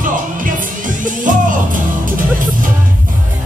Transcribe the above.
Jetzt. Oh.